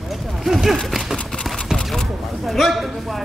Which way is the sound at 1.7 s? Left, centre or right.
Centre.